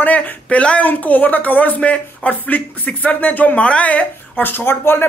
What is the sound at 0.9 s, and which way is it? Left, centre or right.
Speech, left.